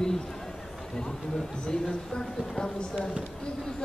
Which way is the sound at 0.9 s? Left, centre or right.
Left.